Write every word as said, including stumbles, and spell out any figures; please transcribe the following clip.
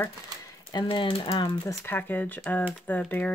And then um, this package of the berry.